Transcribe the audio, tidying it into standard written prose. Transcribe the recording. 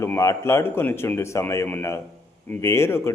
మాట్లాడుకొనుచుండు సమయమున వేరొకడు.